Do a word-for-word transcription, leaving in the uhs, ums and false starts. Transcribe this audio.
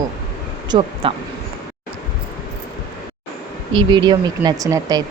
చూపుతాం. ఈ వీడియో మీకు నచ్చినట్టయితే.